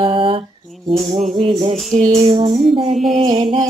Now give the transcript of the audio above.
నిన్ను విడచి ఉండలేనయ్యా.